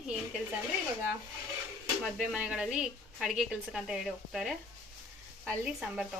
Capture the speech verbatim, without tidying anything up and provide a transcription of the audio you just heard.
ಏನು ಕೆಲಸ ಅಂದರೆ, ಇವಾಗ ಮದುವೆ ಮನೆಗಳಲ್ಲಿ ಅಡುಗೆ ಕೆಲ್ಸಕ್ಕಂತ ಹೇಳಿ ಹೋಗ್ತಾರೆ, ಅಲ್ಲಿ ಸಾಂಬಾರು.